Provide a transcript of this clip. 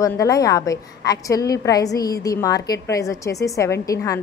150. Actually price ఇది market price వచ్చేసి 1700.